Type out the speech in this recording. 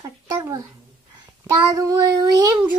Dad.